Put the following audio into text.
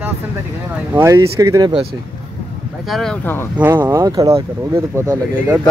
हाँ, इसके कितने पैसे? हाँ, खड़ा करोगे तो पता लगेगा।